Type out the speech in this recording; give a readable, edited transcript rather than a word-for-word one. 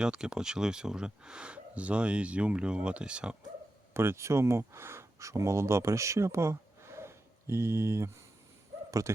Ядки почали все вже заізюмлюватися. При цьому, що молода прищепа і при тих